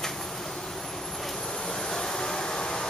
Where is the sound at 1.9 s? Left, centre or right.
Centre.